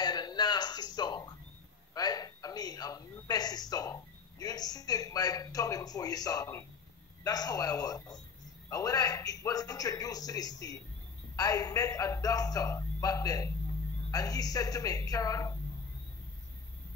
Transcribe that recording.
Had a nasty stomach, right? I mean, a messy stomach. You'd see my tummy before you saw me. That's how I was. And when I was introduced to this tea, I met a doctor back then, and he said to me, Keron,